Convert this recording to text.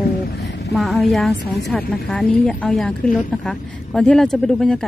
มาเอายางสองฉัดนะคะอันนี้เอายางขึ้นรถนะคะ ก่อนที่เราจะไปดูบรรยากาศ